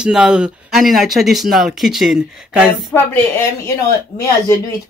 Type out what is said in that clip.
And in a traditional kitchen, because probably you know, me as you do it.